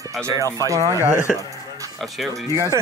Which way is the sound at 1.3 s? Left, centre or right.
Centre.